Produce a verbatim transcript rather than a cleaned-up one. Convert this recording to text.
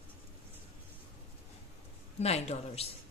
Nine dollars.